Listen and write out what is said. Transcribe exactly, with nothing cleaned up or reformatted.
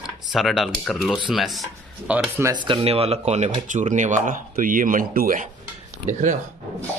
सारा डाल के कर लो स्मैश। और स्मैश करने वाला कौन है भाई, चूरने वाला तो ये मंटू है, देख रहे हो।